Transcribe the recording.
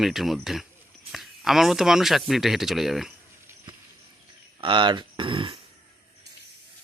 মিনিটের মধ্যে। আমার মতো মানুষ 1 মিনিটে হেঁটে চলে যাবে। আর।